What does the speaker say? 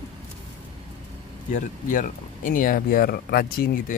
Biar ini ya, biar rajin gitu ya.